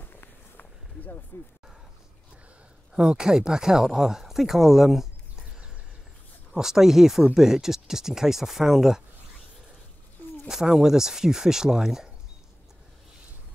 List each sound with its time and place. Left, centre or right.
0.0 s run: left
2.9 s speech: centre
6.5 s speech: centre
10.5 s speech: centre